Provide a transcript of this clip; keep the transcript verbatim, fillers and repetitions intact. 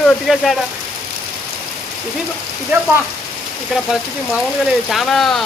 ఒత్తిగేశాడు. ఇది ఇదే బా ఇక్కడ పరిస్థితి మామూలుగా లేదు చాలా.